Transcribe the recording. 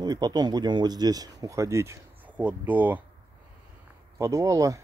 Ну и потом будем вот здесь уходить вход до подвала.